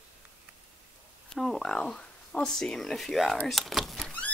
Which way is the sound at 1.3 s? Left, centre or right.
Centre.